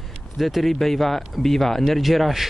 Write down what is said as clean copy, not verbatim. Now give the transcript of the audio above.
Zde tedy bývá Energy Rush.